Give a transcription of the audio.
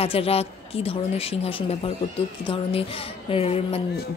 রাজারা কী ধরনের সিংহাসন ব্যবহার করতো, কী ধরনের মানে।